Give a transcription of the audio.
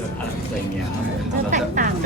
อะไรอย่างเงี้ยครับผม แตกต่าง